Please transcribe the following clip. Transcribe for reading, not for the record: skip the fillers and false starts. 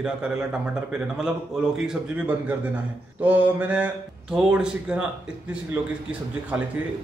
खीरा, करेला, टमाटर पे रहना, मतलब लौकी की सब्जी भी बंद कर देना है। तो मैंने थोड़ी सी ना इतनी सी लौकी की सब्जी खा ली थी।